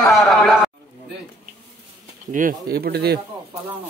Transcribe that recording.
ଦିଅ, ଏଇପଟେ ଦିଅ।